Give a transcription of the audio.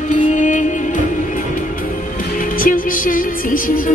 点，就是今生。